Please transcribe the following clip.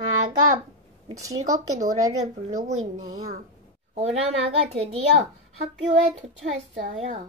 즐겁게 노래를 부르고 있네요. 오라마가 드디어 학교에 도착했어요.